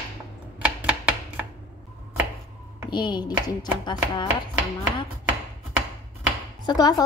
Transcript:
Nih, dicincang kasar sama. Setelah